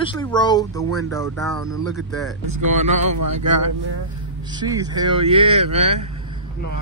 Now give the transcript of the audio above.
Officially rolled the window down and look at that. What's going on, my guy? Man. She's hell yeah, man. No,